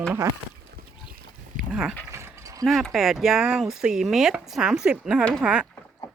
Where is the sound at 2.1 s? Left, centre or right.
Right.